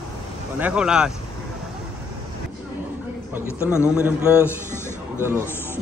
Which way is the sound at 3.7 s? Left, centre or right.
Centre.